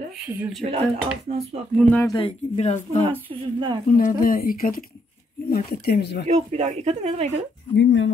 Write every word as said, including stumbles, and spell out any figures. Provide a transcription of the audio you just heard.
Süzülecekler. Böyle altından su akıyor. Bunlar da biraz Bunlar daha. süzüldüler arkadaşlar. Bunları da yıkadık. Bunlar da temiz bak. Yok bir dakika, yıkadın, ne zaman yıkadın? Bilmiyorum.